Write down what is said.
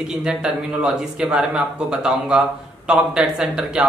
engine terminologies के बारे में आपको बताऊंगा, top dead centre क्या